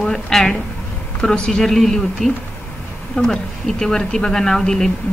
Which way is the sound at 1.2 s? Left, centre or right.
Centre.